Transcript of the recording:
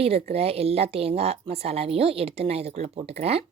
இருக்கிற எல்லா தேங்காய் மசாலாவையும் எடுத்து நான் இதுக்குள்ளே போட்டுக்கிறேன்.